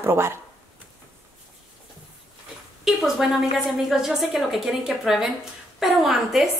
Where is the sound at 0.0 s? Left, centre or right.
Right.